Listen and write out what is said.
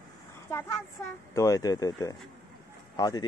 脚踏车。对对对对，好，弟弟。